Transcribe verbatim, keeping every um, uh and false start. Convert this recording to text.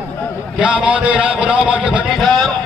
क्या बात है, खुदा बख्श भट्टी साहब।